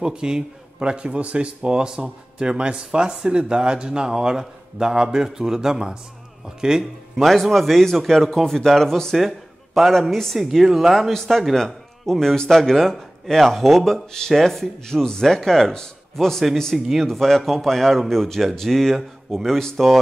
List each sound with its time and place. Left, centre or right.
0.0 s speech: centre
7.2 s speech: centre